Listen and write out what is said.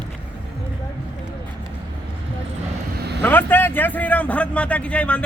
నమస్తే, జై శ్రీరామ్, భరత్ మాతాకి జై, వందే.